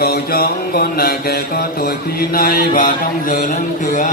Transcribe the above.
Cầu cho con là kẻ có tội khi nay và trong giờ lâm tử.